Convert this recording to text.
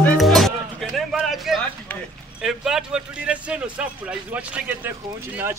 Tugende mbalage ebbaati wetulirese eno surprise wakitegeddeko nti.